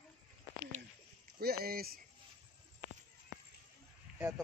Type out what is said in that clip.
Ayan. Kuya Ace. Eto.